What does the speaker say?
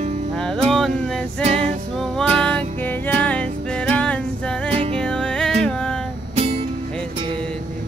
¿A dónde se esfumó aquella esperanza de que vuelvas? Es que si